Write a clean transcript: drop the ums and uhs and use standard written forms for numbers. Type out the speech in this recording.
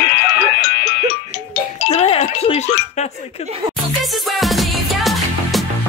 Did I actually just pass like a... This is where I leave ya.